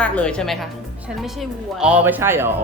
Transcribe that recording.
ากๆเลยใช่ไหมคะ ฉันไม่ใช่วัว อ๋อไม่ใช่เหรอ